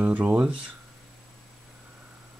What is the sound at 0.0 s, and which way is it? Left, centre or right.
Speech, centre.